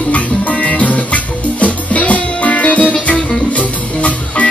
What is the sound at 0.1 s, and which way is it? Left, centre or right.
Music, left.